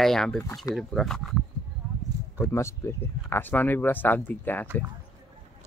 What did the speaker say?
है यहाँ पे पीछे से पूरा बहुत मस्त प्लेस है, आसमान भी पूरा साफ दिखता है यहाँ से।